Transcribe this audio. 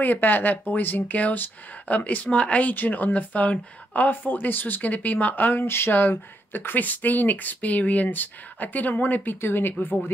About that, boys and girls. It's my agent on the phone. I thought this was going to be my own show, the Christine Experience. I didn't want to be doing it with all the